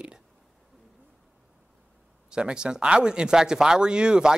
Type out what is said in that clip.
Does that make sense? I would, in fact, if I were you, if I